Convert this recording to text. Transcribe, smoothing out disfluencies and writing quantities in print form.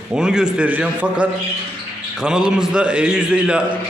Onu göstereceğim fakat kanalımızda E100 ile